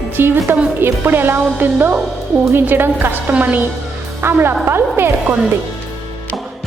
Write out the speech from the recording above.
జీవితం ఎప్పుడు ఎలా ఉంటుందో ఊహించడం కష్టమని అమలాపాల్ పేర్కొంది.